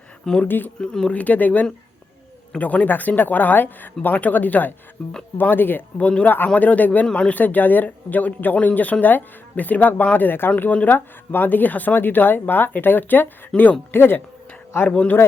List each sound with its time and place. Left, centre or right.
0.4 s speech: left
0.8 s speech: centre
1.1 s speech: left
6.0 s speech: left
6.2 s speech: left
7.1 s speech: centre
7.3 s speech: left
13.5 s speech: centre
13.9 s speech: left
14.8 s speech: left